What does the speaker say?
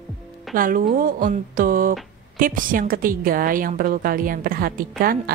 Lalu untuk tips yang ketiga yang perlu kalian perhatikan